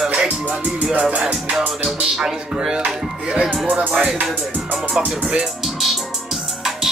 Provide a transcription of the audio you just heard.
Thank you. I need You already know that we ice grilling. Yeah, they blowing up my shit today. I'm a fucking bill.